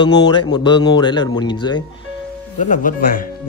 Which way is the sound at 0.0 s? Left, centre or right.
Centre.